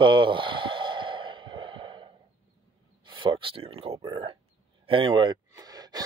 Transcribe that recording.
Fuck Stephen Colbert. Anyway.